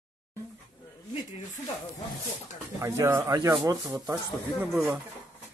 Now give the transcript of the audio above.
Дмитрий, сюда, А я вот так, чтобы видно было.